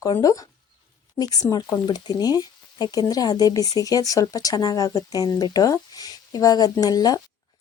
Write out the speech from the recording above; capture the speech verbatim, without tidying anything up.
ಹಾಕ್ಕೊಂಡು ಮಿಕ್ಸ್ ಮಾಡ್ಕೊಂಡು ಬಿಡ್ತೀನಿ. ಯಾಕೆಂದರೆ ಅದೇ ಬಿಸಿಗೆ ಅದು ಸ್ವಲ್ಪ ಚೆನ್ನಾಗಾಗುತ್ತೆ ಅಂದ್ಬಿಟ್ಟು. ಇವಾಗ ಅದನ್ನೆಲ್ಲ.